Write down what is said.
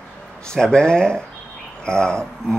සැබෑ.